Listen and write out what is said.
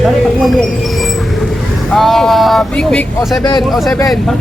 Big Big 07 07.